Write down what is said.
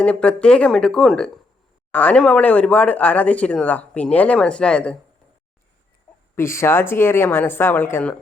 പ്രത്യേക മിടുക്കുമുണ്ട്. ഞാനും അവളെ ഒരുപാട് ആരാധിച്ചിരുന്നതാ. പിന്നെയല്ലേ മനസ്സിലായത് പിശാച് കയറിയ മനസ്സാ അവൾക്കെന്ന്.